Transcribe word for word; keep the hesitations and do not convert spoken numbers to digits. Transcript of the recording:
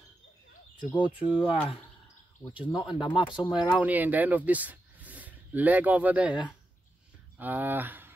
To go to, uh, which is not on the map, somewhere around here in the end of this leg over there. Uh,